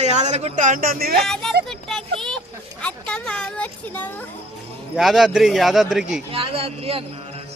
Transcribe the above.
యాదలగుట్ట అంటుంది. యాదగుట్టకి అత్త మామ వచ్చినాము. యాదాద్రికి. యాదాద్రి అని.